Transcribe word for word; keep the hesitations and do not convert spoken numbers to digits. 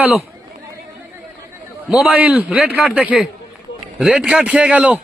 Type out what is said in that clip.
গেল। Mobile red card দেখে red card খেয়ে গেল।